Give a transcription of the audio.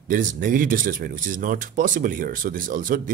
There is negative displacement, which is not possible here. So this